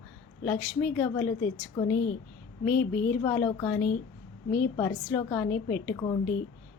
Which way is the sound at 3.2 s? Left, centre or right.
Centre.